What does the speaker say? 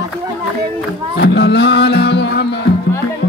Sallallahu ala Muhammad.